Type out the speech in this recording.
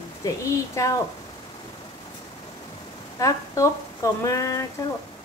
จะอี้เจ้า ผักตบก็มาเจ้า